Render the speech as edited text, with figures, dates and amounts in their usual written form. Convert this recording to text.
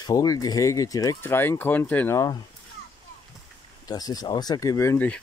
Vogelgehege direkt rein konnte. Na, das ist außergewöhnlich.